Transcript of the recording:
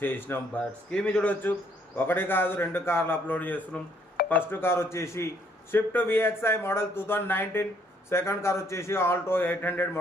చేసినాం. But screen చూడవచ్చు, ఒకటి కాదు రెండు కార్లు అప్లోడ్ చేస్తున్నాం. ఫస్ట్ కార్ వచ్చేసి Swift VXi model 2019. Second car వచ్చేసి ఆల్టో 800.